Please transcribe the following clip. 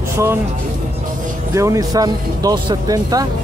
Son de un Nissan 270.